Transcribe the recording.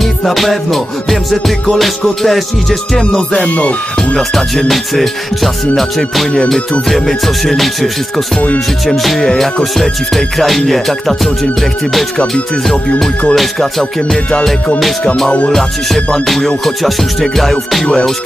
Nic na pewno, wiem, że ty, koleżko, też idziesz w ciemno ze mną. U nas na dzielnicy czas inaczej płynie, my tu wiemy, co się liczy. Wszystko swoim życiem żyje, jakoś leci w tej krainie. Tak na co dzień brechty beczka, bity zrobił mój koleżka. Całkiem niedaleko mieszka, mało laci się bandują, chociaż już nie grają w piłę. Oś.